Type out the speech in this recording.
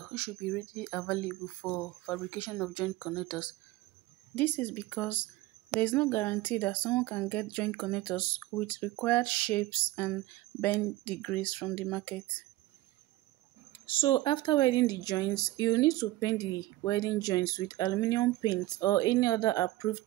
Which should be readily available for fabrication of joint connectors. This is because there is no guarantee that someone can get joint connectors with required shapes and bend degrees from the market. So after welding the joints, you need to paint the welding joints with aluminum paint or any other approved.